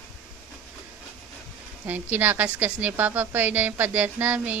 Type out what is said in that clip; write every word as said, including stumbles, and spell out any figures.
Yan, kinakaskas ni Papa Fernan yung pader namin.